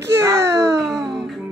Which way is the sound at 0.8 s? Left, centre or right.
Centre.